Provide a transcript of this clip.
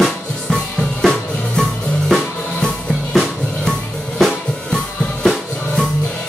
(no speech)